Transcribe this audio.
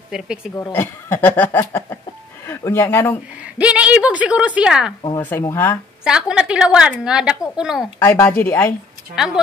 Perfect siguro. Unya nganong Di naibog siguro siya. Oh, sa imuha. Sa akong natilawan nga dako kuno. Ay baji di ay. Ambot.